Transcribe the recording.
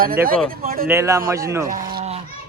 देखो, लेला मजनू.